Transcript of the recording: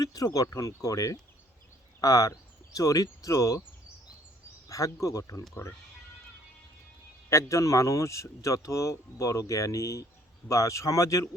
চরিত্র গঠন করে আর চরিত্র ভাগ্য গঠন করে। একজন মানুষ যত বড় জ্ঞানী বা সমাজের।